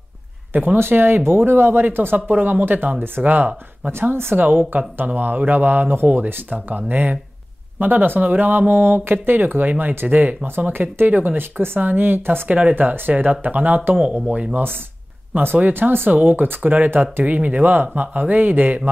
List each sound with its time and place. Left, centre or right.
0.7 s speech: right
4.0 s speech: right
4.4 s speech: right
12.4 s speech: right
14.5 s speech: right